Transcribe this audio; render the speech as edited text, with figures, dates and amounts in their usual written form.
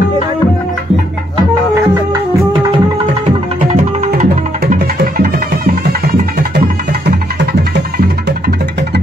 (no speech)